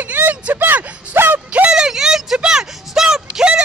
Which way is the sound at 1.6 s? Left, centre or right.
Centre.